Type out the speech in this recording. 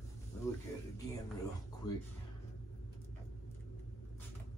Let me look at it again real quick.